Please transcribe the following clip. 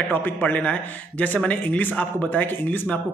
Topic पढ़ लेना है। जैसे मैंने इंग्लिश आपको बताया कि इंग्लिश में आपको